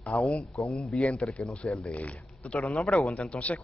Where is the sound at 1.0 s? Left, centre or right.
Left.